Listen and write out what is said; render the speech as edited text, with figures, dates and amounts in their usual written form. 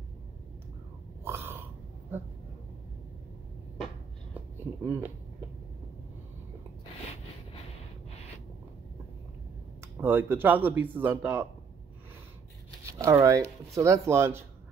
I like the chocolate pieces on top. All right, so that's lunch.